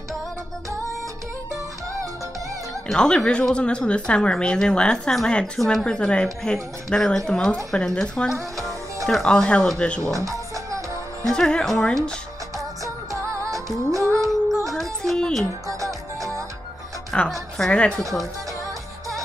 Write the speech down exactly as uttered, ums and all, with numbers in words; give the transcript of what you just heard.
And all their visuals in this one this time were amazing. Last time I had two members that I picked that I liked the most, but in this one, they're all hella visual. Is her hair orange? Ooh, Hunty. Oh, sorry, I got too close.